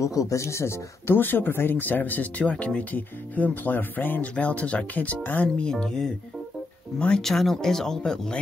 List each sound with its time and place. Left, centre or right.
0.0 s speech: left; by 8.4 s centre